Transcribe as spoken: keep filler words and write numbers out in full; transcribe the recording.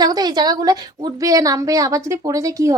দেখো তো এই জায়গাগুলো উঠবে নামবে, আবার যদি পড়ে যায় কি হবে।